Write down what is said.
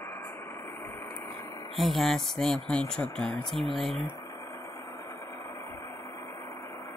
Hey guys, today I'm playing Truck Driver Simulator.